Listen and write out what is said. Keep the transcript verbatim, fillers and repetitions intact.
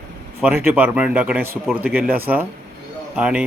Forest डिपार्टमेंटा कडेन सुपूर्द केल्ले आसा आनी.